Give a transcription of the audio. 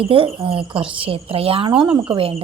ഇത് കുറച്ച് എത്രയാണോ നമുക്ക് വേണ്ടത്.